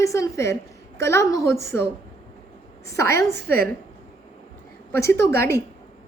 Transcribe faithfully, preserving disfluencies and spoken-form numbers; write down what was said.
ફેર, કલા મહોત્સવ, science fair, પછી તો ગાડી.